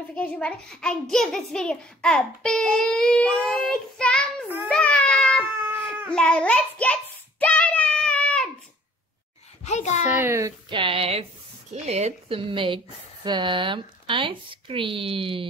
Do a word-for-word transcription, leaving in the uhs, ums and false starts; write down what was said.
Notification button and give this video a big thumbs up. Now let's get started. Hey guys. So guys, let's make some ice cream.